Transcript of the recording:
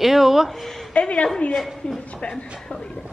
Ew. If he doesn't eat it, feed it to Ben. He'll eat it.